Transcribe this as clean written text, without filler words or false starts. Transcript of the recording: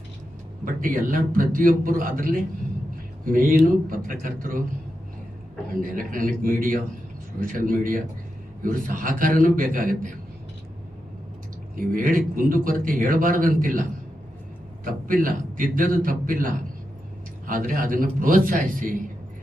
But ಎಲ್ಲರೂ ಪ್ರತಿಯೊಬ್ಬರು ಅದರಲ್ಲಿ ಮೇಯ್ನು ಪತ್ರಕರ್ತರು and electronic media, social media, ಇವರು ಸಹಕಾರನೂ ಬೇಕಾಗತ್ತೆ. ನೀವು ಹೇಳಿ ಕುಂದು ಕೊರತೆ ಹೇಳಬಾರ್ದಂತಿಲ್ಲ, ತಪ್ಪಿಲ್ಲ, ತಿದ್ದದು ತಪ್ಪಿಲ್ಲ. ಆದರೆ ಅದನ್ನು ಪ್ರೋತ್ಸಾಹಿಸಿ.